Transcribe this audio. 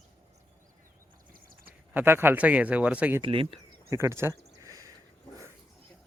आता खालचा घ्यायचा आहे, वरचा घेतली इकडचा.